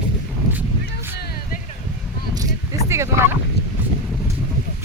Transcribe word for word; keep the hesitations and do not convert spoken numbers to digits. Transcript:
दिसते का तुम्हाला?